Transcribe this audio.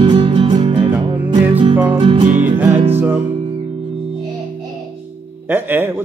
And on his farm he had some.